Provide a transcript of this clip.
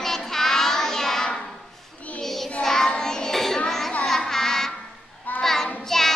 Nataya.